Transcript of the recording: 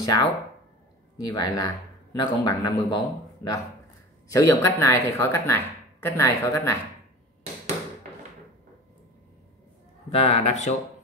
6. Như vậy là nó cũng bằng 54. Rồi. Sử dụng cách này thì khỏi cách này, cách này khỏi cách này. Ta đáp số.